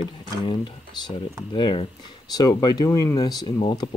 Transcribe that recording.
And set it there. So by doing this in multiple